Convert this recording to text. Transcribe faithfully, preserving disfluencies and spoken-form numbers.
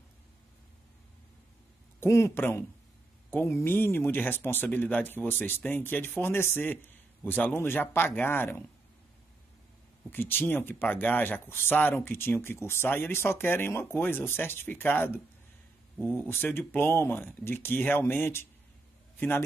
Cumpram com o mínimo de responsabilidade que vocês têm, que é de fornecer. Os alunos já pagaram o que tinham que pagar, já cursaram o que tinham que cursar, e eles só querem uma coisa, o certificado, o, o seu diploma de que realmente finalizaram.